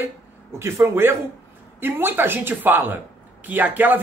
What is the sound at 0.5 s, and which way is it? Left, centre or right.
Speech, right.